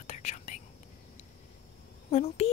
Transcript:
They're jumping. Little bee.